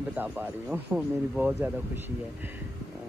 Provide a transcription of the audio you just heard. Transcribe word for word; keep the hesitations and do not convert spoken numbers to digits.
बता पा रही हूँ, मेरी बहुत ज़्यादा खुशी है।